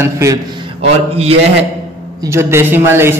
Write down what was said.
Field. और यह जो डेसिमल है।